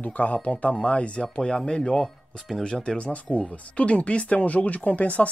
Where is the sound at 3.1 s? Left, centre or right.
Left.